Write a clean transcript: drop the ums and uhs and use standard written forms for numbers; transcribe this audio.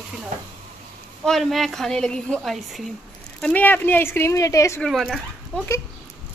फिलहाल। और मैं खाने लगी हूँ आइसक्रीम। अम्मी, अपनी आइसक्रीम मुझे टेस्ट करवाना, ओके।